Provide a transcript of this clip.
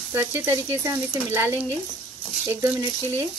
तो अच्छे तरीके से हम इसे मिला लेंगे 1-2 मिनट के लिए।